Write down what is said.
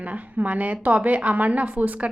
না। মানে তবে আমার না ফুচকা।